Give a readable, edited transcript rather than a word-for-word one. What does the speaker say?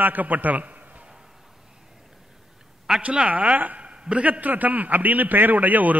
ஆக்கப்பட்டவன். ஆக்சுவலா பிருகத்ரதம் அப்படின்னு பெயருடைய ஒரு